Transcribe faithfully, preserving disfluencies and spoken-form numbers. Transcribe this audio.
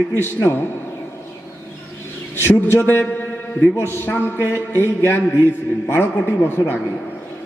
শ্রীকৃষ্ণ সূর্যদেব বিবস্বানকে এই জ্ঞান দিয়েছিলেন বারো কোটি বছর আগে।